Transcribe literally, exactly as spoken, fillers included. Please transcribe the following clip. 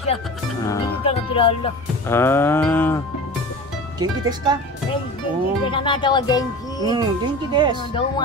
Hindi talaga kilala. Ah. 元気ですか？元気です。あなたは元気。うん、元気です。どうも。